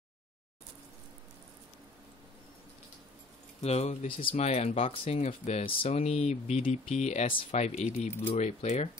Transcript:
Hello, this is my unboxing of the Sony BDP S580 Blu-ray player.